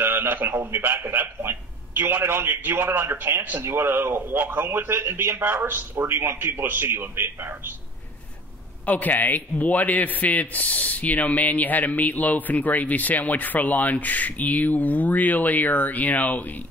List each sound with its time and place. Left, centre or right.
0.0 s speech: right
8.8 s a man's voice: left